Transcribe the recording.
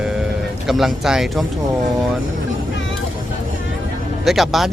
อกำลังใจท่วมท้น ได้กลับบ้าน